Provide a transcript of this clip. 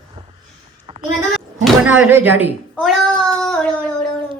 એમાં તમે હું બનાવે છે જાડી? ઓળો ઓળો ઓળો ઓળો ઓળો.